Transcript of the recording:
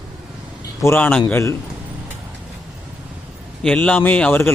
புராணங்கள் எல்லாமே அவர்கள்.